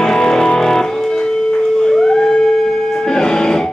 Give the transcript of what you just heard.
(no speech)